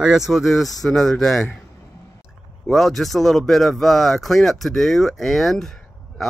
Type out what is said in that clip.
I guess we'll do this another day. Well, just a little bit of cleanup to do, and